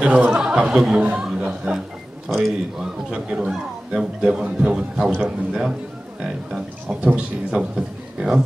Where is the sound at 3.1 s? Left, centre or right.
Centre.